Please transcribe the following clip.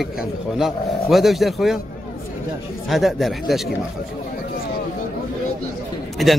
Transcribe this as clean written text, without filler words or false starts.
عند خونا. وهذا واش دار خويا؟ 11. هذا دار 11 كيما خوتي. إذا.